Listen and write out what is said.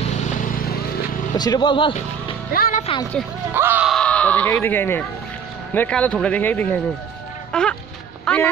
छिटो बल फाल। ल ल फाल्छु। देखेको देखाइन, मेरो कालो थोप्रा देखेको देखाइन।